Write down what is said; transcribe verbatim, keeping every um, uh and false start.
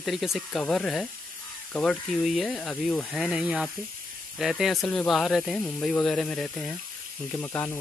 तरीके से कवर है, कवर्ड की हुई है। अभी वो है नहीं यहाँ पे, रहते हैं असल में बाहर रहते हैं, मुंबई वगैरह में रहते हैं, उनके मकान।